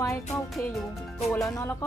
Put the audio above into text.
ว้ก็โอเคอยู่โตแล้วเนาะแล้วก็